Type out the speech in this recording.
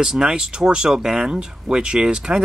This nice torso bend, which is kind